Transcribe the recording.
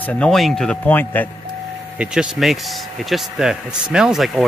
It's annoying to the point that it just makes, it smells like oil.